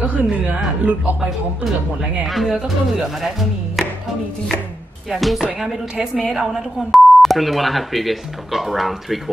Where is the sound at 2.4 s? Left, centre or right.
Centre.